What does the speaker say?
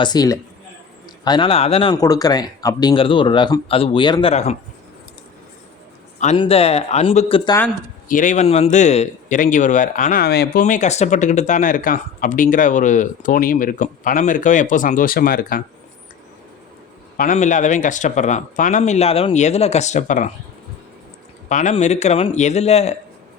பசியில். அதனால் அதை நான் கொடுக்குறேன் அப்படிங்கிறது ஒரு ரகம். அது உயர்ந்த ரகம். அந்த அன்புக்குத்தான் இறைவன் வந்து இறங்கி வருவார். ஆனால் அவன் எப்போவுமே கஷ்டப்பட்டுக்கிட்டு தானே இருக்கான் அப்படிங்கிற ஒரு தோணியும் இருக்கும். பணம் இருக்கவன் எப்போ சந்தோஷமாக இருக்கான், பணம் இல்லாதவன் கஷ்டப்படுறான். பணம் இல்லாதவன் எதில் கஷ்டப்படுறான்? பணம் இருக்கிறவன் எதில்?